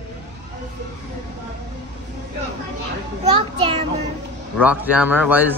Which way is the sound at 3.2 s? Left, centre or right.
Centre.